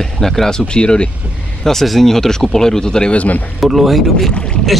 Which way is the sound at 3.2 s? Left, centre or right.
Left.